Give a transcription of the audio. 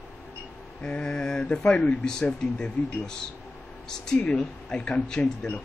The file will be saved in the videos. Still, I can change the location.